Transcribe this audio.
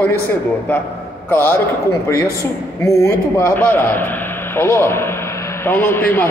Fornecedor, tá? Claro que com preço muito mais barato. Falou? Então não tem mais.